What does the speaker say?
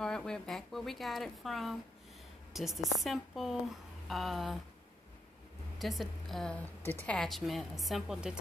Hardware back where we got it from. Just a simple, just a detachment, a simple detachment.